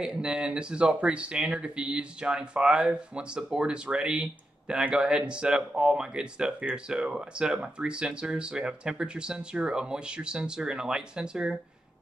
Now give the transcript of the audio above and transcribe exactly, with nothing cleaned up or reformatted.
And then this is all pretty standard if you use Johnny five. Once the board is ready, then I go ahead and set up all my good stuff here. So I set up my three sensors. So we have a temperature sensor, a moisture sensor, and a light sensor.